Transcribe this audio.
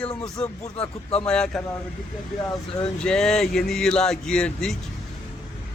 Yılımızı burada kutlamaya karar verdik ve biraz önce yeni yıla girdik.